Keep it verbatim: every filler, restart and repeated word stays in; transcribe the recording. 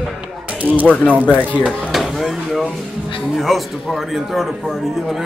What we working on back here? Man, you know, when you host a party and throw the party, you don't.